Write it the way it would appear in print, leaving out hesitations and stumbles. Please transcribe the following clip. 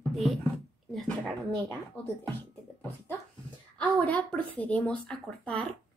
De nuestra carbonera o detergente de depósito. Ahora procederemos a cortar.